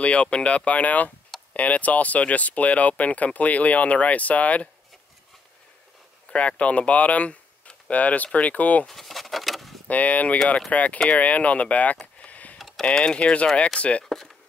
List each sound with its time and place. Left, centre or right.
0.0 s speech: left
6.2 s speech: left
8.8 s a sound: centre
9.8 s speech: left
12.2 s a sound: left
12.5 s typing: centre
12.8 s speech: left
14.0 s speech: centre